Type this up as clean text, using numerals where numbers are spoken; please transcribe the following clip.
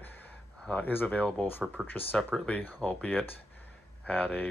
Is available for purchase separately, albeit at a